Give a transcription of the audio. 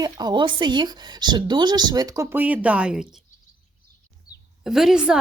а оси їх дуже швидко поїдають. Вирізаю.